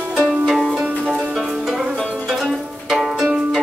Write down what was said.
(no speech)